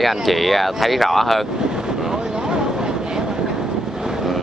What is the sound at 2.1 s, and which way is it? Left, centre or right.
Train, right.